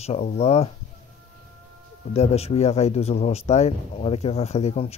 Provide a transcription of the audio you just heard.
شاء الله. ودابا شوية غيدوزو الهولشتاين، ولكن غنخليكم.